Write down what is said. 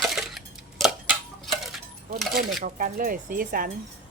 คนๆ ให้เข้ากันเลย สีสัน